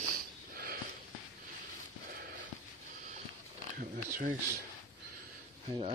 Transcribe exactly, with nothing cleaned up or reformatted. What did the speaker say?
Got the twigs.